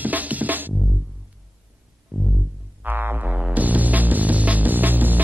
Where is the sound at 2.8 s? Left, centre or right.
Right.